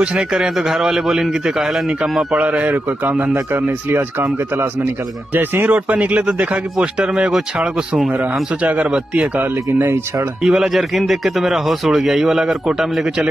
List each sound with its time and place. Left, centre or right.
0.0 s speech: centre
0.4 s a man's voice: centre
2.1 s speech: centre; by 4.0 s right
5.3 s speech: right; by 8.0 s centre
8.1 s speech: right
10.4 s a man's voice: centre